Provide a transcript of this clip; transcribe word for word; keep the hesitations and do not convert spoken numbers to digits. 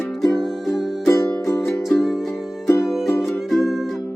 주리라.